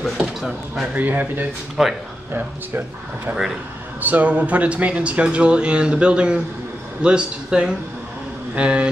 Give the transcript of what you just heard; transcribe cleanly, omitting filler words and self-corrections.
So, are you happy, Dave? Oh yeah. Yeah, it's good. Okay. Ready. So we'll put its maintenance schedule in the building list thing, and.